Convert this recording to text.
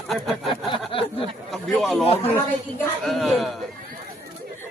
ต้องบิ้วอารมณ์ ทำอะไรกินยากกินเย็น